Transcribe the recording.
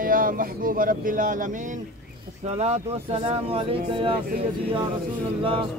या महबूब रब्बिल आलमीन, अस्सलातु वस्सलामु अलैका या सय्यदी या रसूल अल्लाह।